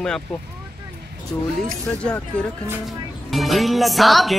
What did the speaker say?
मैं आपको। चोली सजा के रखना। लगा के।